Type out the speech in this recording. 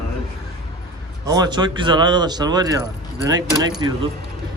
Ama çok güzel arkadaşlar var ya. Dönek dönek diyorduk.